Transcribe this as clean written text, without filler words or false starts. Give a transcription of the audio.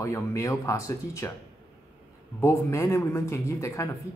Or your male pastor teacher. Both men and women can give that kind of feedback.